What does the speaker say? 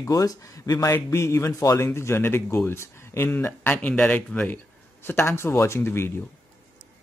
Goals, we might be even following the generic goals in an indirect way. So thanks for watching the video.